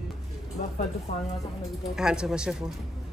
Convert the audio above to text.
ها أنتم شوفوا.